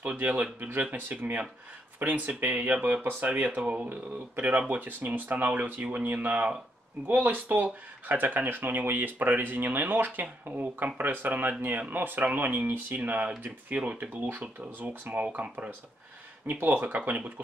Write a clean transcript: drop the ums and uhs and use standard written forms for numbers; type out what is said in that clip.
Что делать бюджетный сегмент. В принципе, я бы посоветовал при работе с ним устанавливать его не на голый стол, хотя, конечно, у него есть прорезиненные ножки у компрессора на дне, но все равно они не сильно демпфируют и глушат звук самого компрессора. Неплохо какой-нибудь.